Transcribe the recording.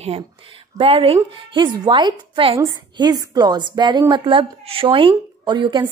हैं। Baring his white fangs, his claws. Baring मतलब showing और you can